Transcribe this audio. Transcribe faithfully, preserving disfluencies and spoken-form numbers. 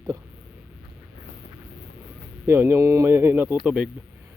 Ito. Yun, yung may natutubig.